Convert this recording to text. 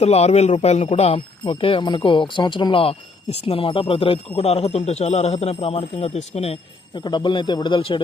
6,000 రూపాయలను కూడా మనకు ఒక సంవత్సరంలో ఇస్తుందన్నమాట. ప్రతి రైతుకు కూడా అర్హత ఉంటే చాలు, అర్హతని ప్రామాణికంగా తీసుకుని ఈ యొక్క డబ్బులను అయితే విడుదల చేయడం.